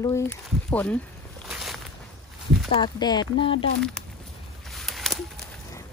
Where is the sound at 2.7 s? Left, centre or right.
Centre.